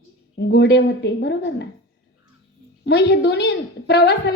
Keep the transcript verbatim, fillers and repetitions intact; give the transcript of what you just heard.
घोडे होते, बरोबर ना? मग हे दोन्ही प्रवासाला.